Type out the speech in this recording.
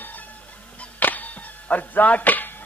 और जाके।